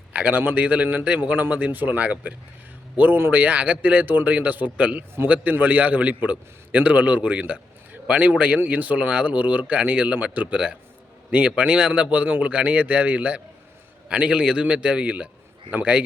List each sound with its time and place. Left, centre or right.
0.1 s speech: right
3.4 s speech: right